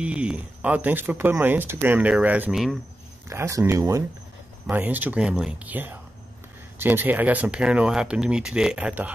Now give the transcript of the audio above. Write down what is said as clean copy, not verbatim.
Oh, thanks for putting my Instagram there, Rasmine. That's a new one. My Instagram link, yeah. James, hey, I got some paranoia happen to me today at the